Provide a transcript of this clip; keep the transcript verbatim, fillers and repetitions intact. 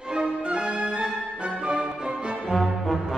(no speech)